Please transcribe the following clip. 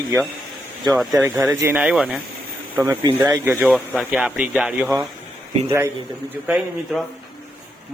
ગયો. જો અત્યારે ઘરે જઈને આવ્યો ને તો મેં પિંધરાઈ ગયો. જો બાકી આપણી ગાડીઓ પિંધરાઈ ગઈ. તો બીજું કંઈ નહીં મિત્રો.